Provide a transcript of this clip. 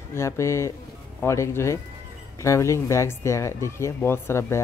यहाँ पे और एक जो है ट्रैवलिंग बैग्स दिया है, देखिए बहुत सारा बैग।